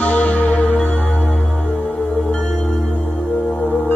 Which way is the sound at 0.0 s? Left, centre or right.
Left.